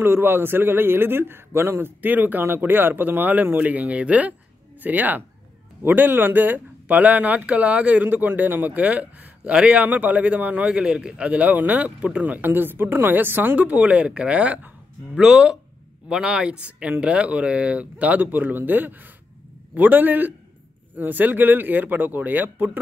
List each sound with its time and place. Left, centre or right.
0.0 s a man's voice: right
9.4 s speech: right
9.8 s speech: right
10.7 s speech: centre
12.4 s a man's voice: right
13.6 s speech: right
15.1 s speech: centre; by 22.7 s right